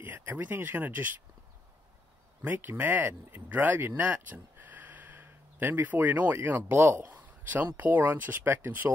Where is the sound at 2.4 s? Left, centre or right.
Right.